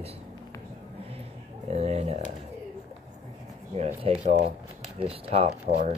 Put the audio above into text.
And then you're going to take off this top part.